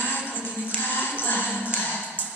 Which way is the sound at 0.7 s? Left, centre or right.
Left.